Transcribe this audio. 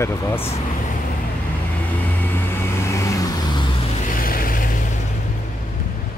Ahead of us.